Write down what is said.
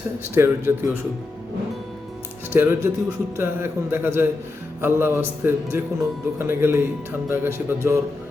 Steroid জাতীয় ওষুধ। Steroid জাতীয় ওষুধটা এখন দেখা যায় আল্লাহ আসতে যে কোনো দোকানে গেলেই ঠান্ডা কাশি বা জ্বর।